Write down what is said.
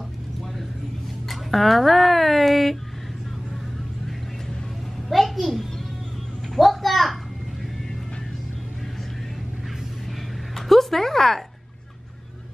All right. Wakey, woke up. Who's that?